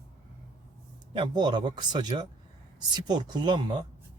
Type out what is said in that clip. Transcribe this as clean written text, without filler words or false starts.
Yani bu araba kısaca spor kullanma.